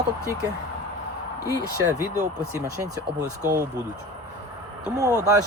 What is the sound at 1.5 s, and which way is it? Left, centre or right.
Speech, centre.